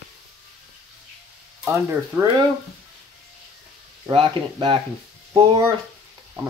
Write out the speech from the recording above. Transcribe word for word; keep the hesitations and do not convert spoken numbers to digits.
Under through, rocking it back and forth. I'm